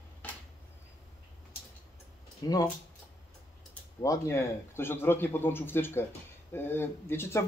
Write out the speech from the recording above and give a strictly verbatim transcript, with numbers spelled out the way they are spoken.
No. Ładnie. Ktoś odwrotnie podłączył wtyczkę. Yy, wiecie co?